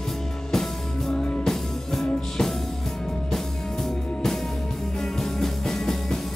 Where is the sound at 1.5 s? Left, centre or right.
Centre.